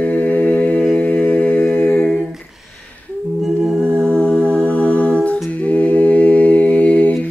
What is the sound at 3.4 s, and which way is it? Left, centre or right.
A capella, centre.